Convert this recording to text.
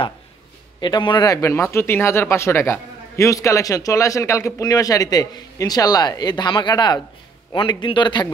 এটা মনে রাখবেন, মাত্র 3500 টাকা। হিউজ কালেকশন, চলে আসেন কালকে পূর্ণিমা শাড়িতে, ইনশাল্লাহ এই ধামাকাটা অনেক দিন ধরে থাকবে।